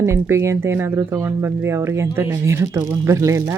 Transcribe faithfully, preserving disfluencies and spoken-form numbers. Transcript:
ನೆನಪಿಗೆ ಅಂತ ಏನಾದರೂ ತೊಗೊಂಡು ಬಂದ್ವಿ, ಅವ್ರಿಗೆ ಅಂತ ನಾವೇನು ತೊಗೊಂಡು ಬರಲಿಲ್ಲ.